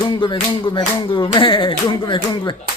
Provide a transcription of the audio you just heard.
궁금해, 궁금해, 궁금해, 궁금해, 궁금해.